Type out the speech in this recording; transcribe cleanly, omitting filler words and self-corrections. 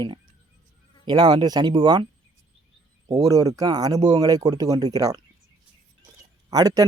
இதெல்லாம் வந்து சனி பகவான் ஒவ்வொருவருக்கும் அனுபவங்களை கொடுத்து கொண்டிருக்கிறார். அடுத்த